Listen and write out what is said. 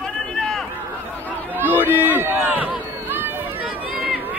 Chiudi!